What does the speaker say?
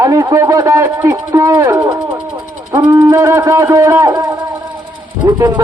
आणि सोबत आहे पिस्तूल. सुंदर असा जोड आहे. नितीन.